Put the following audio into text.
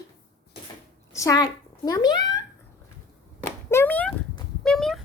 ใช่เมียวเมียว เมียวเมียวเมียวเมียว